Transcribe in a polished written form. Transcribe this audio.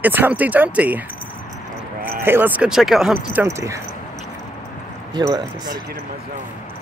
It's Humpty Dumpty. All right. Hey, let's go check out Humpty Dumpty. Here, look. Gotta get in my zone.